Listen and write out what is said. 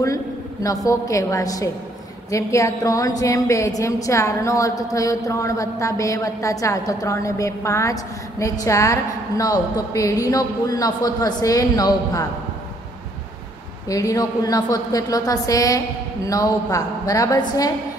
નફો કહેવાશે. જેમ કે આ 3 જેમ 2 જેમ 4નો અર્થ થયો 3 વત્તા 2 વત્તા 4, તો 3 ને 2 5 ને 4 9, તો પેઢીનો કુલ નફો થશે 9 ભાગ. પેઢીનો કુલ નફો કેટલો થશે? 9 ભાગ, બરાબર છે.